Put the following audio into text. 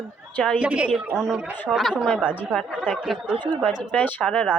চারিদিকে সব সময় বাজি ফাটতে থাকে, প্রচুর বাজি, প্রায় সারা রাত।